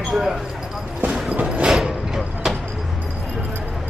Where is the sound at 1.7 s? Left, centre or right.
Centre.